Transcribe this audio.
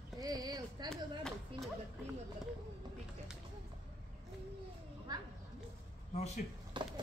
E, ostavi ovamo, sine, da snima da pike. Nosi.